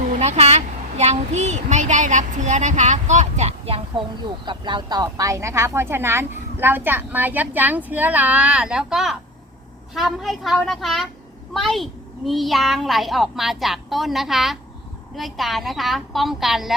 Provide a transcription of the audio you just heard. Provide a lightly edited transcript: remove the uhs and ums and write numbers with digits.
ดูนะคะยังที่ไม่ได้รับเชื้อนะคะ ก็จะยังคงอยู่กับเราต่อไปนะคะ เพราะฉะนั้นเราจะมายับยั้งเชื้อราแล้วก็ ทำให้เขานะคะ ไม่มียางไหลออกมาจากต้นนะคะ ด้วยการนะคะป้องกันและ